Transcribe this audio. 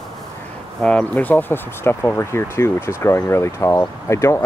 There's also some stuff over here too, which is growing really tall. I don't